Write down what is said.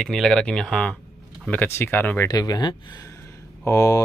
नहीं लग रहा कि हाँ हम एक अच्छी कार में बैठे हुए हैं। और।